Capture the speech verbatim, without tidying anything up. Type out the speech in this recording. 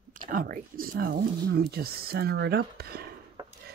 All right, so let me just center it up.